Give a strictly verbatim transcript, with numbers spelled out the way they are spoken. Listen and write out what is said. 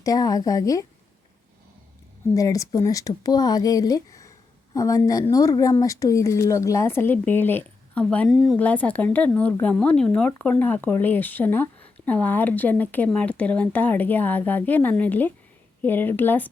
ಹಾಗಾಗಿ ಒಂದೆರಡು ಸ್ಪೂನಷ್ಟು ಉಪ್ಪು, ಹಾಗೆ ಇಲ್ಲಿ ಒಂದು ನೂರು ಗ್ರಾಮಷ್ಟು ಇಲ್ಲಿ ಗ್ಲಾಸಲ್ಲಿ ಬೇಳೆ, ಒಂದು ಗ್ಲಾಸ್ ಹಾಕೊಂಡ್ರೆ ನೂರು ಗ್ರಾಮು. ನೀವು ನೋಡ್ಕೊಂಡು ಹಾಕ್ಕೊಳ್ಳಿ ಎಷ್ಟು ಜನ, ನಾವು ಆರು ಜನಕ್ಕೆ ಮಾಡ್ತಿರುವಂಥ ಅಡುಗೆ. ಹಾಗಾಗಿ ನಾನಿಲ್ಲಿ ಎರಡು ಗ್ಲಾಸ್.